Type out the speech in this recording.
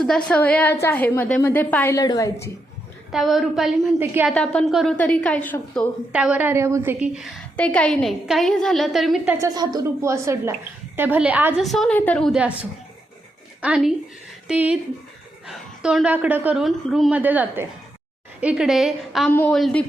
सुद्धा सवयच आहे मध्ये मध्ये पाय लढवायची. त्यावर रुपाली म्हणते की आता आपण करू तरी काय शकतो. त्यावर आर्या बोलते की ते काही नाही, काही झालं तरी मी त्याच्याच हातून उपवास सोडणार, ते भले आज असो नाही तर उद्या असो. आणि ती तोंड वाकडं करून रूममध्ये जाते. इकडे अमोल, दीप.